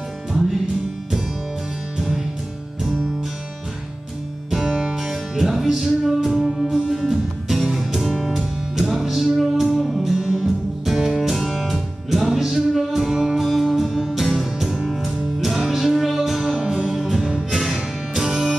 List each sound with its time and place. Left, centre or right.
2.0 s music: centre
4.5 s music: centre
16.5 s music: centre
17.0 s music: centre
17.3 s music: centre